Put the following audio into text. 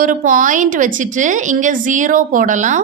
ஒரு பாயிண்ட் வச்சுட்டு இங்கே 0 போடலாம்.